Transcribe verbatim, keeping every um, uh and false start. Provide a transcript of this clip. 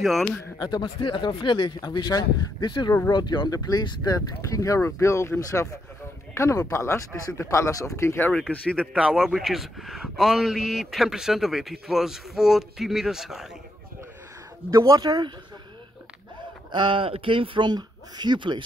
אתה מסתיר, אתה מפריע לי, אבישי. This is Herodion, the place that King Herod built himself kind of a palace. This is the palace of King Herod. You can see the tower, which is only ten percent of it. It was forty meters high. The water uh, came from few places.